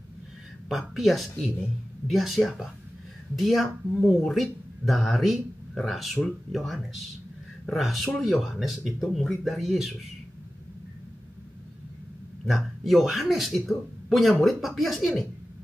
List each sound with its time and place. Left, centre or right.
0.7 s speech: centre
1.3 s speech: centre
2.0 s speech: centre
12.4 s speech: centre